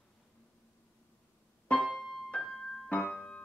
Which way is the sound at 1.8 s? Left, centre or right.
Centre.